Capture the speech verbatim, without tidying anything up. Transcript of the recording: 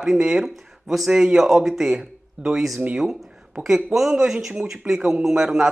Primeiro, você ia obter dois mil, porque quando a gente multiplica um número